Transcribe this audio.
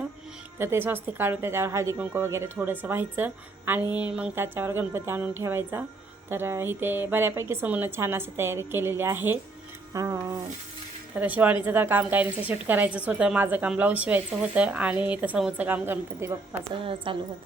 तर ते स्वस्तिक काढून त्याच्यावर हळदी कुंकू वगैरे थोडंसं व्हायचं आणि मग त्याच्यावर गणपती आणून ठेवायचा. तर इथे बऱ्यापैकी समून छान अशी तयारी केलेली आहे. तर शिवानीचं तर काम काही नाही, शूट करायचंच होतं. माझं काम ब्लाऊज शिवायचं होतं आणि इथं समूचं काम गणपती बाप्पाचं चालू होतं.